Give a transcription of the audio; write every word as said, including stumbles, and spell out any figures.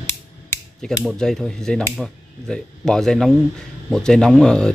Chỉ cần một giây thôi, dây nóng thôi, dây, bỏ dây nóng, một dây nóng ở.